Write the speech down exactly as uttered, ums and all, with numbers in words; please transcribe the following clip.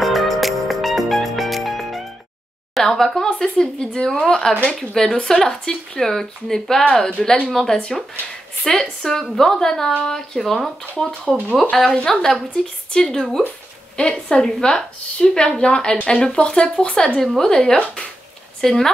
Voilà, on va commencer cette vidéo avec ben, le seul article qui n'est pas de l'alimentation. C'est ce bandana qui est vraiment trop trop beau. Alors il vient de la boutique Style de Ouf et ça lui va super bien. Elle, elle le portait pour sa démo d'ailleurs. C'est une marque